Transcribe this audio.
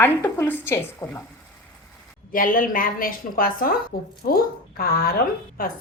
అంటు పులుసు చేసుకుందాం. జల్లల మ్యారినేషన్ కోసం ఉప్పు, కారం, పసుపు.